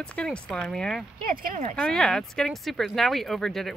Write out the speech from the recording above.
It's getting slimier. Yeah, it's getting like slimy. Oh yeah, it's getting super. Now we overdid it.